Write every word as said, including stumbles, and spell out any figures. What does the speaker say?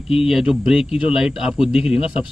की या जो ब्रेक की जो लाइट आपको दिख रही है ना सबसे।